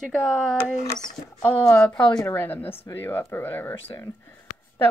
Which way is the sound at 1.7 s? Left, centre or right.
Centre.